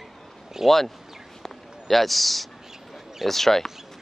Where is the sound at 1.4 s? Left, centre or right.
Centre.